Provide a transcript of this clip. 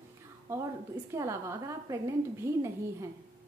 और इसके अलावा अगर आप प्रेग्नेंट भी नहीं हैं।